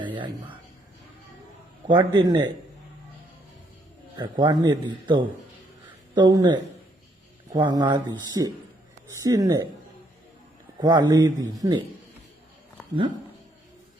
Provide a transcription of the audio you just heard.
ရိုက်မှာခွာ1နဲ့ခွာ2ဒီ3 3နဲ့ခွာ5ဒီ8 8နဲ့ခွာ4ဒီ2နော်။